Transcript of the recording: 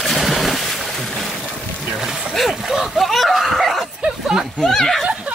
You're insane.